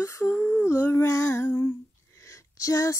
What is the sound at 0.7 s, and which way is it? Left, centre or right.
Female singing, left.